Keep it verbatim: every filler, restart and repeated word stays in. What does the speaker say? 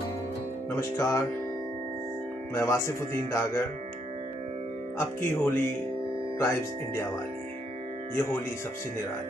नमस्कार, मैं वासिफुद्दीन डागर। अब की होली ट्राइब्स इंडिया वाली, ये होली सबसे निराली।